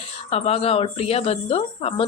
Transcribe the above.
ಆವಾಗ ಅವಳು ಪ್ರಿಯಾ ಬಂದು ಅಮ್ಮನ.